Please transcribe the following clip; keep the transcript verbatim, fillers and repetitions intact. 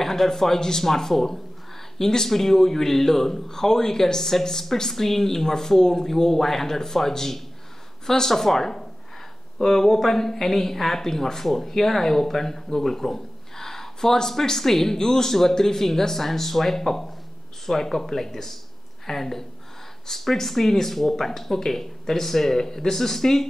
hundred five G smartphone. In this video, you will learn how you can set split screen in your phone Vivo Y hundred five G. First of all, uh, open any app in your phone. Here I open Google Chrome. For split screen, use your three fingers and swipe up, swipe up like this, and split screen is opened. Okay, that is uh, this is the